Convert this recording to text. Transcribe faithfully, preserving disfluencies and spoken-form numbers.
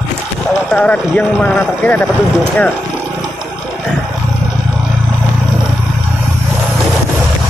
Kalau ke arah Dieng mana? Tak kira ada petunjuknya.